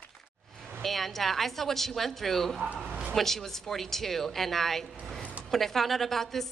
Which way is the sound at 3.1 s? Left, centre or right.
Centre.